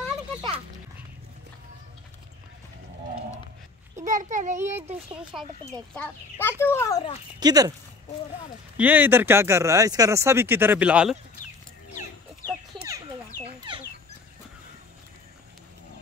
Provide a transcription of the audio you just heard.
इधर तो नहीं है, दूसरी साइड पे देखता हूँ। चाचू वो हो रहा। किधर? ये इधर क्या कर रहा है? इसका रस्सा भी किधर है बिलाल? इसको खींच के ले जाते हैं।